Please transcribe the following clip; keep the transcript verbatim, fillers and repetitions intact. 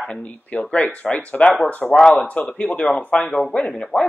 And eat peeled grapes, right? So that works a while until the people doing the fine go, wait a minute, why